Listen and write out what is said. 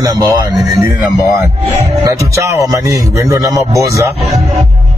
Number one, ine ndine number one. Natuchawa maningi kwendo na maboza.